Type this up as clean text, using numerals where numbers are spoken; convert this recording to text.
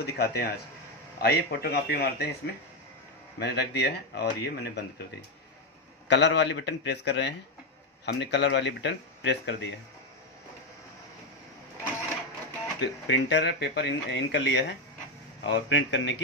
दिखाते हैं आज। आइए फोटो कॉपी मारते हैं। इसमें मैंने रख दिया है और ये मैंने बंद कर दिया। कलर वाली बटन प्रेस कर रहे हैं, हमने कलर वाली बटन प्रेस कर दिया है। प्रिंटर पेपर इन कर लिया है और प्रिंट करने की।